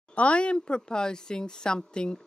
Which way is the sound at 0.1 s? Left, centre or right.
Left.